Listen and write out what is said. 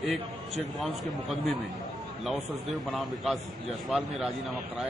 एक cheque bounce के मुकदमे में लव सचदेव बनाम विकास जायसवाल में राजीनामा कराया।